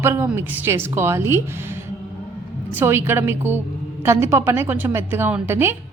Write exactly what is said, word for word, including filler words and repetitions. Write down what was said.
ప్రాపర్గా మిక్స్ చేసుకోవాలి. సో ఇక్కడ మీకు కందిపప్పు అనేది కొంచెం మెత్తగా ఉంటేనే.